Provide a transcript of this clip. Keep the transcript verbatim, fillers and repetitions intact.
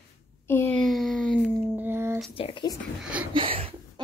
And a staircase.